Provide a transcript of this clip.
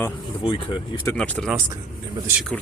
Dwójkę i wtedy na 14. Nie będę się kurde.